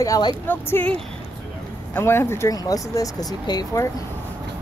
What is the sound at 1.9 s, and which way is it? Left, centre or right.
Speech, left.